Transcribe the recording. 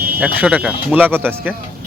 100 টাকা। মূলা কত আজকে?